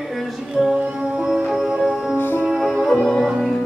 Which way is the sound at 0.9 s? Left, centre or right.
Centre.